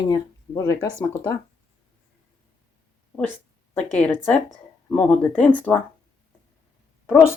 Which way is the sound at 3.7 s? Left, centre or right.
Centre.